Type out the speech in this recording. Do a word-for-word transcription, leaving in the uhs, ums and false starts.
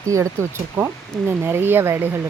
எடுத்து வச்சுருக்கோம். இன்னும் நிறைய வேலைகள்.